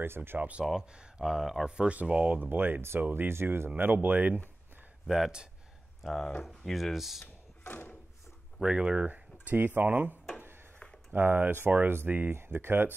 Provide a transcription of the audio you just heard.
Abrasive chop saw are first of all the blade. So these use a metal blade that uses regular teeth on them as far as the cut.